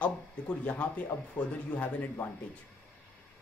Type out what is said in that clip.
अब देखो यहाँ पे अब further you have an advantage.